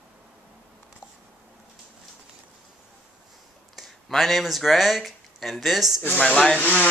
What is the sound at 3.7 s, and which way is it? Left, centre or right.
Speech, centre.